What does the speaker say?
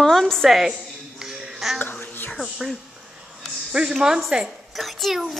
Mom say? Go to your room. What does your mom say? Go to